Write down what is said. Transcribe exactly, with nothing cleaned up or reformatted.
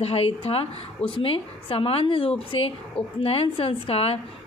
निर्धारित था, उसमें सामान्य रूप से उपनयन संस्कार।